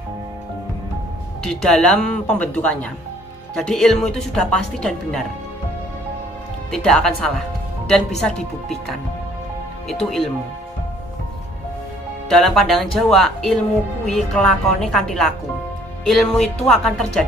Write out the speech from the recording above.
di dalam pembentukannya. Jadi ilmu itu sudah pasti dan benar, tidak akan salah dan bisa dibuktikan. Itu ilmu. Dalam pandangan Jawa, ilmu kuwi kelakone kanthi laku. Ilmu itu akan terjadi.